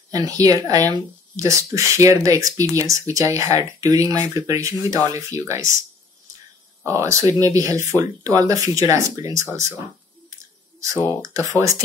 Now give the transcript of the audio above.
And here I am just to share the experience which I had during my preparation with all of you guys. So it may be helpful to all the future aspirants also. So the first